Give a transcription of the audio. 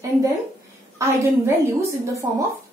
And then eigenvalues in the form of